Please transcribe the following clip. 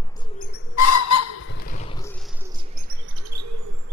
(no speech)